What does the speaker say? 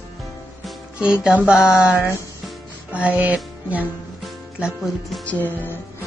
Okey, gambar paip yang telah pun teacher.